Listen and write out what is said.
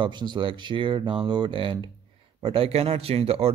Options like share, download, and but I cannot change the order.